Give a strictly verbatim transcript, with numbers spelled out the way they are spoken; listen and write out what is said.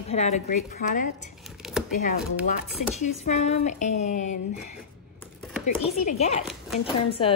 Put out a great product. They have lots to choose from and they're easy to get in terms of